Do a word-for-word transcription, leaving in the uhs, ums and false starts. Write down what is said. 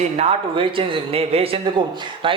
నాటు వేసే వేసేందుకు.